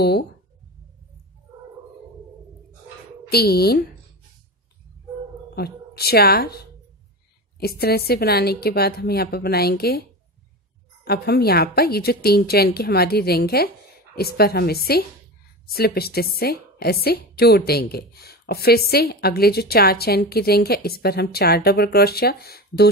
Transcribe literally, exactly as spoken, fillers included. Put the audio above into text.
तीन और चार। इस तरह से बनाने के बाद हम यहाँ पर बनाएंगे। अब हम यहाँ पर ये जो तीन चैन की हमारी रिंग है इस पर हम इसे स्लिप स्टिच से ऐसे जोड़ देंगे और फिर से अगले जो चार चैन की रिंग है इस पर हम चार डबल क्रोशिया, दो।